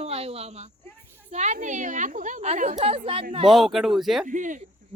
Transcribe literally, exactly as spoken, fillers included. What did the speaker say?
આવ્યો આમાં. સ્વાદ નહીં આવ્યો. આખું ગામ બહુ કડવું છે.